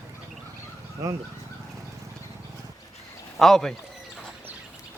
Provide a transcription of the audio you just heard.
આવો ભાઈ.